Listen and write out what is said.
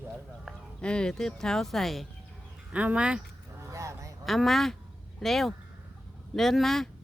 เออ ทืบเท้าใส่ เอามา เอามา เร็ว เดินมา